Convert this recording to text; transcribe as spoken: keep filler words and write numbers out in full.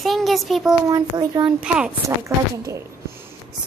Thing is, people want fully grown pets like legendary.